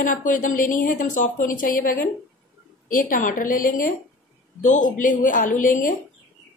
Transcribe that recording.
आपको एकदम लेनी है, एकदम सॉफ्ट होनी चाहिए बैगन। एक टमाटर ले लेंगे, 2 उबले हुए आलू लेंगे।